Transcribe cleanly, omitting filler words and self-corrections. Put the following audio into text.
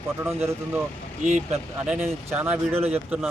కొట్టడం జరుగుతుందో ఈ పెద్ద అంటే నేను చాలా వీడియోలో చెప్తున్నా.